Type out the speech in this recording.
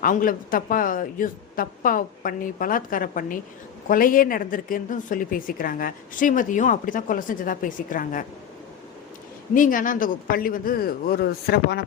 அவங்கள தப்பாக பண்ணி பலாத்காரம் பண்ணி கொலையே நடந்திருக்குன்னு சொல்லி பேசிக்கிறாங்க. ஸ்ரீமதியும் அப்படி தான் கொலை செஞ்சதாக பேசிக்கிறாங்க. நீங்கள் ஆனால் அந்த பள்ளி வந்து ஒரு சிறப்பான.